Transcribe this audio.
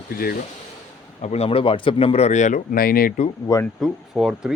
ചെയ്യുക. അപ്പോൾ നമ്മുടെ വാട്സപ്പ് നമ്പർ അറിയാലോ, 9821243.